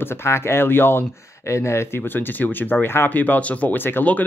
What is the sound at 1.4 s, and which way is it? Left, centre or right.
Speech, left.